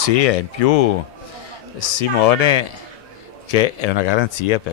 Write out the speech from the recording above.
Sì, e in più Simone che è una garanzia per